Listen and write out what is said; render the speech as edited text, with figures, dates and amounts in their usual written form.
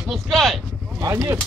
Пускай! А нет.